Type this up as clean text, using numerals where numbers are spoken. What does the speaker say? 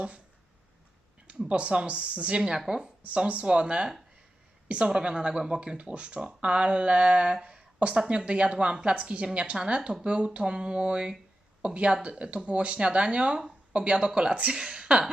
Bo są z ziemniaków, są słone i są robione na głębokim tłuszczu. Ale ostatnio, gdy jadłam placki ziemniaczane, to był to mój obiad, to było śniadanie, obiado, kolacja.